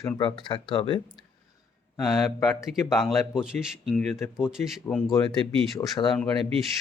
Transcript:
প্রাপ্ত থাকতে হবে। প্রার্থীকে বাংলায় 25, ইংরেজিতে 25 এবং গণিতে 20 ও সাধারণ জ্ঞানে 20।